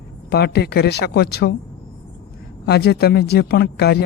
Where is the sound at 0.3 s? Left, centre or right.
Left.